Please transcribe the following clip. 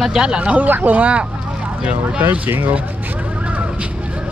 Nó chết là nó húi quắc luôn á. Rồi tới chuyện luôn.